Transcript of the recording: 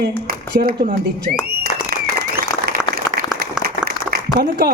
షరతును అందించాడు. కనుక.